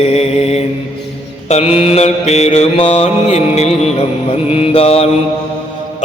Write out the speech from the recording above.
அண்ணல் பெருமான் என் இல்லம் வந்தால்.